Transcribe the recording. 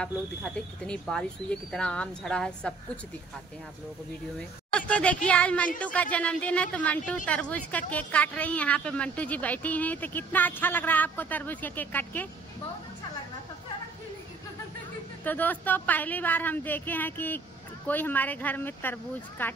आप लोग दिखाते हैं कितनी बारिश हुई है, कितना आम झड़ा है, सब कुछ दिखाते हैं आप लोगों को वीडियो में। दोस्तों देखिए आज मंटू का जन्मदिन है, तो मंटू तरबूज का केक काट रही है। यहाँ पे मंटू जी बैठी हैं, तो कितना अच्छा लग रहा है आपको तरबूज का केक काट के? बहुत अच्छा लग रहा है, सबसे अलग फीलिंग। तो दोस्तों पहली बार हम देखे हैं कि कोई हमारे घर में तरबूज काट।